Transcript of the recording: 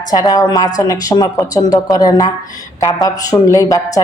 বাচ্চারাও মাছ অনেক সময় পছন্দ করে না, কাবাব শুনলেই বাচ্চা।